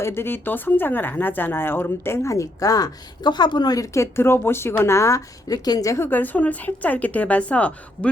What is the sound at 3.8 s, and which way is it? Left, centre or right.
A woman's voice, left.